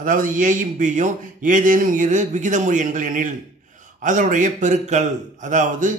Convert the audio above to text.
அதாவது ஏயும் பியும் ஏதேனும் இரு விகிதமுறு எண்கள் எனில் அதனுடைய பெருக்கல், அதாவது